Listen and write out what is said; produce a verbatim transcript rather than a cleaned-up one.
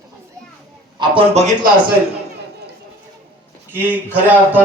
आपण बघितलं असेल की खऱ्या अर्थानं.